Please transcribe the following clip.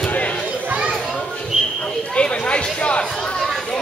Ava, nice job.